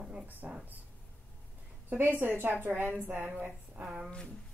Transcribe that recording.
That makes sense. So basically the chapter ends then with